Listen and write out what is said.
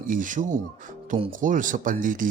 Issue tungkol sa panliligaw.